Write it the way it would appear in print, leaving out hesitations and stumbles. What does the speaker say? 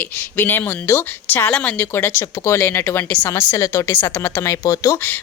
వినే ముందు చాలామంది కూడా చెప్పుకోలేనటువంటి సమస్యలతోటి సతమతమైపోతూ.